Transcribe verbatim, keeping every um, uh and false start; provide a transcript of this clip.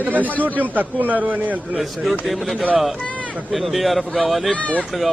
Rescue team తక్కువ ఉన్నారు అని అంటున్నారు. రెస్క్యూ టీంలు ఇక్కడ ఎన్డీఆర్ఎఫ్ కావాలి, బోట్లు కావాలి.